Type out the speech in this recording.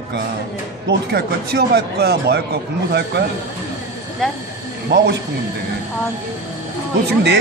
그러니까 너 어떻게 할 거야? 취업할 거야? 뭐 할 거야? 공부 더 할 거야? 네? 뭐 하고 싶은 건데? 아, 너 지금 내